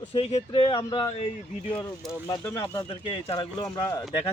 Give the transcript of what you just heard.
তো সেই ক্ষেত্রে আমরা এই ভিডিওর মাধ্যমে আপনাদেরকে এই চারাগুলো আমরা দেখা।